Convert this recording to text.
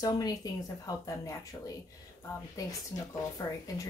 So many things have helped them naturally. Thanks to Nicole for introducing.